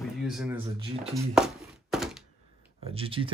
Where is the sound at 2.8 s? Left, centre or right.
Centre.